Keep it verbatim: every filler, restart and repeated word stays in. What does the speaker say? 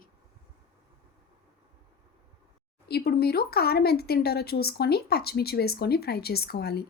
ఇప్పుడు మీరు కారం ఎంత తింటారో చూసుకొని పచ్చిమిర్చి వేసుకొని ఫ్రై చేసుకోవాలి.